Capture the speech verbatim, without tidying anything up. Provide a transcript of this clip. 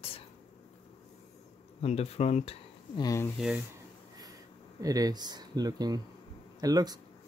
On the front, and here it is looking. It looks.